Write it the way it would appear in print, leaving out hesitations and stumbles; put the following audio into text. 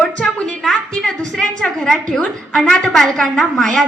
पोटच्या मुलींना तिनं दुसऱ्यांच्या घरात ठेवून अनाथ बालकांना माया.